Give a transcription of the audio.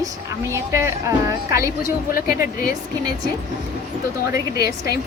আমি একটা কালী পুজো উপলক্ষে একটা ড্রেস কিনেছি, তো তোমাদেরকে ড্রেসটা আমি